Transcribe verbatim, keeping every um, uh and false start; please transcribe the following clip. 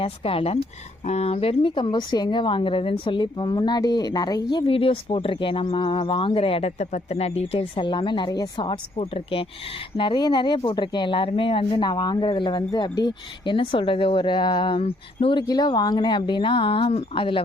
S garden vermi compost எங்கே வாங்குறதுன்னு சொல்லி இப்போ முன்னாடி நிறைய வீடியோஸ் போட்டிருக்கேன். நம்ம வாங்குகிற இடத்த பற்றின டீட்டெயில்ஸ் எல்லாமே நிறைய ஷார்ட்ஸ் போட்டிருக்கேன், நிறைய நிறைய போட்டிருக்கேன். எல்லாருமே வந்து நான் வாங்குறதுல வந்து அப்படி என்ன சொல்கிறது, ஒரு நூறு கிலோ வாங்கினேன் அப்படின்னா அதில்.